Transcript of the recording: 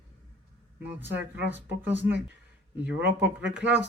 Ну, це якраз показник. Європа прекрасна.